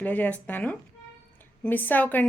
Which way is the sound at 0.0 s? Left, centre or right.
Left.